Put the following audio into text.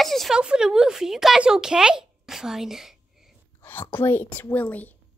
I just fell through the roof. Are you guys okay? Fine. Oh, great, it's Willy.